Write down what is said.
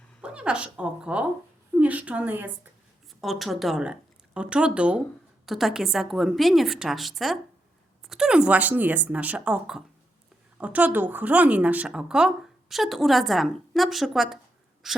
Ponieważ oko umieszczone jest w oczodole. Oczodół to takie zagłębienie w czaszce, w którym właśnie jest nasze oko. Oczodół chroni nasze oko przed urazami, na przykład.